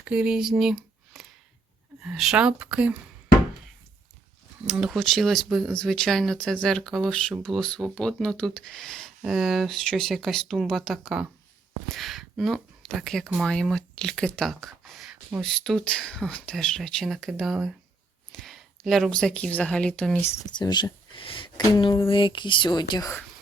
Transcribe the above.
Різні, шапки. Ну, хотілося б, звичайно, це зеркало, щоб було свободно. Тут щось, якась тумба така. Ну, так як маємо, тільки так. Ось тут о, теж речі накидали. Для рюкзаків взагалі-то місце, це вже кинули якийсь одяг.